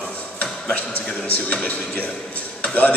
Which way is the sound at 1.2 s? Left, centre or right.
Left.